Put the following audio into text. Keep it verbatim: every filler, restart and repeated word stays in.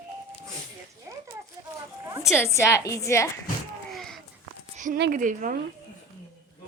Ciocia idzie. Nagrywam.